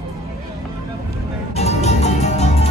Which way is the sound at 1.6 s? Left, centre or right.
Centre.